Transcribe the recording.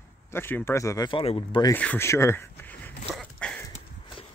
It's actually impressive. I thought it would break for sure.